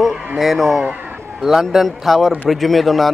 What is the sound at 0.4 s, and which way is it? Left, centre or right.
A man's voice, centre.